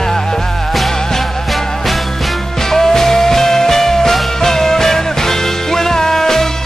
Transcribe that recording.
Oh, and when I'm